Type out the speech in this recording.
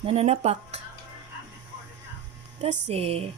Nananapak. Kasi,